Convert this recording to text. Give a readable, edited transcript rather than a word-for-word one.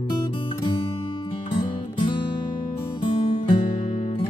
(no speech)